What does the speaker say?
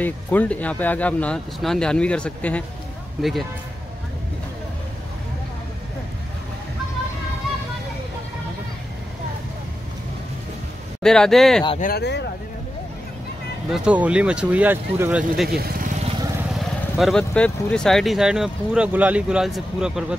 कुंड, यहाँ पे आके आप स्नान ध्यान भी कर सकते हैं। देखिए राधे राधे राधे राधे राधे राधे। दोस्तों होली मची हुई है आज पूरे ब्रज में। देखिए पर्वत पे पूरे साइड ही साइड में पूरा गुलाली गुलाल से पूरा पर्वत।